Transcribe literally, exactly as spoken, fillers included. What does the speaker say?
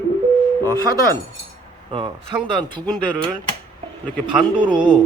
어, 하단, 어, 상단 두 군데를 이렇게 반도로.